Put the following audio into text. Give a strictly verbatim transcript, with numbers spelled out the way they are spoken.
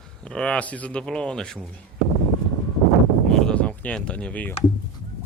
Raz i zadowolony się mówi. Morda zamknięta, nie wyjął.